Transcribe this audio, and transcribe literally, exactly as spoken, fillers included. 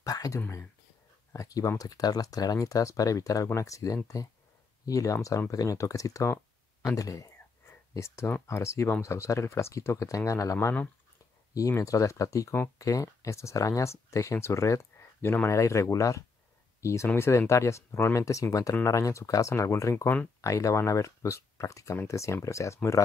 Spider-Man. Aquí vamos a quitar las telarañitas para evitar algún accidente. Y le vamos a dar un pequeño toquecito. Ándele. Listo. Ahora sí vamos a usar el frasquito que tengan a la mano. Y mientras les platico que estas arañas tejen su red de una manera irregular y son muy sedentarias. Normalmente si encuentran una araña en su casa, en algún rincón, ahí la van a ver pues prácticamente siempre. O sea, es muy raro.